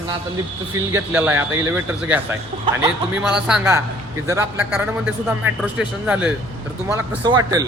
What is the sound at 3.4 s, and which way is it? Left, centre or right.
A man's voice, centre.